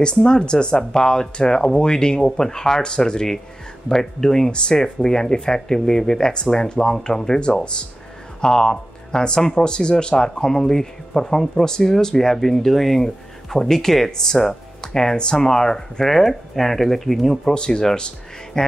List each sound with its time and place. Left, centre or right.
0.0 s speech: left
4.5 s speech: left
4.7 s speech: left
8.4 s speech: left; by 17.4 s centre
17.5 s speech: left
17.9 s music: left